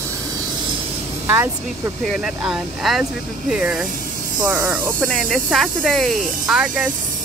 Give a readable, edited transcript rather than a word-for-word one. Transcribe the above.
As we prepare, not on, as we prepare for our opening this Saturday, August